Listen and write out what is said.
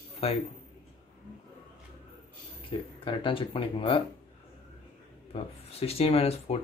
5. Okay, கரெக்டாக check பண்ணிக்கோங்க. இப்போ 16 minus 14.